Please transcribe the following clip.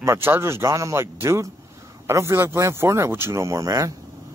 My charger's gone. I'm like, dude, I don't feel like playing Fortnite with you no more, man.